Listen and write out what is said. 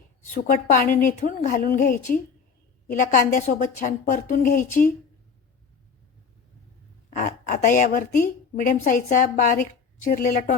सुकट पाणी निथळून घालून घ्यायची. हिला कांद्यासोबत छान परतून घ्यायची. आता यावरती मिडियम साईजचा बारीक चिरलेला.